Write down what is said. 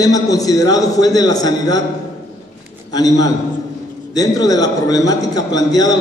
Tema considerado fue el de la sanidad animal. Dentro de la problemática planteada,